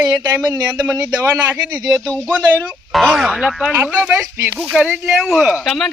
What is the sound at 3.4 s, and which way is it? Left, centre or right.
Speech, centre.